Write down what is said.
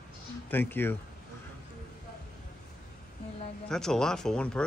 Thank you. That's a lot for one person.